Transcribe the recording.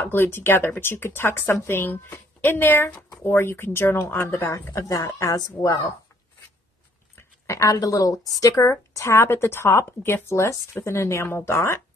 Glued together, but you could tuck something in there, or you can journal on the back of that as well. I added a little sticker tab at the top, gift list with an enamel dot.